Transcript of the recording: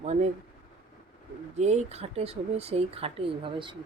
মানে যেই খাটে শোবে সেই খাটে এইভাবে শুয়ে।